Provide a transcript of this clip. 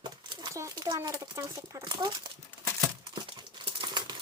이렇게 이도안으로 100장씩 받았고.